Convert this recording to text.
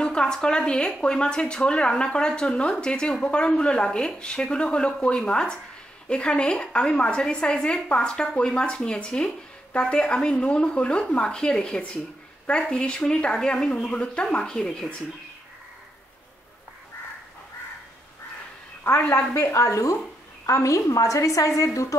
কাঁচকলা দিয়ে কই মাছের ঝোল রান্না করার জন্য যে যে উপকরণগুলো লাগে সেগুলো হলো কই মাছ। এখানে আমি মাঝারি সাইজের 5টা কই মাছ নিয়েছি, তাতে আমি নুন হলুদ মাখিয়ে রেখেছি। প্রায় 30 মিনিট আগে আমি নুন হলুদটা মাখিয়ে রেখেছি। আর লাগবে আলু। আমি মাঝারি সাইজের দুটো